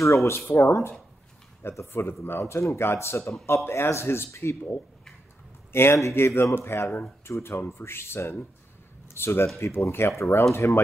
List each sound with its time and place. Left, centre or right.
0.0 s speech: left
5.7 s a man's voice: left